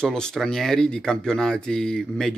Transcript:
Solo stranieri di campionati medio.